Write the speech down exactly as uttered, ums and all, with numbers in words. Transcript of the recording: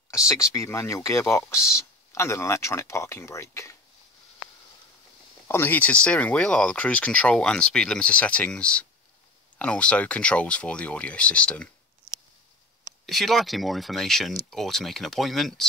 a six-speed manual gearbox and an electronic parking brake. On the heated steering wheel are the cruise control and the speed limiter settings, and also controls for the audio system. If you'd like any more information or to make an appointment,